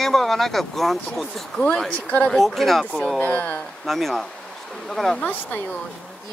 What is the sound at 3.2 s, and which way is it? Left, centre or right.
Speech, left.